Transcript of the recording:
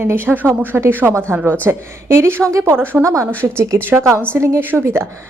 নেশা সমস্যাটির সমাধান রয়েছে। এরই সঙ্গে পড়াশোনা, মানসিক চিকিৎসা, কাউন্সিলিং এর সুবিধা।